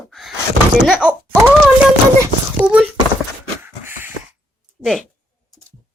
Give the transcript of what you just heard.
이제는, 안 돼, 안 돼, 안 돼. 5분. 네.